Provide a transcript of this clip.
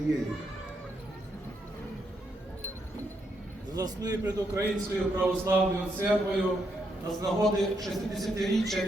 За заслуги перед Українською православною церквою та з нагоди 60-річчя.